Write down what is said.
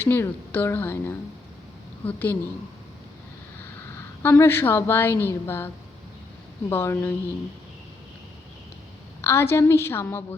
প্রশ্নের উত্তর হয় না, হতে নেই। আমরা সবাই নির্বাক, বর্ণহীন। আজ আমি শ্যামা।